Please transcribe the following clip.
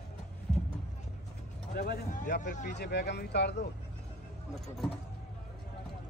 या फिर पीछे बैग में उतार दो।